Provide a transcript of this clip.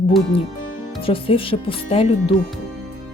Буднів, зросивши пустелю духу.